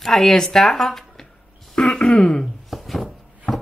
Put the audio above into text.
Ahí está.